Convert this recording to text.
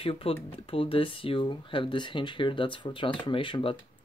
If you pull this, you have this hinge here, that's for transformation, but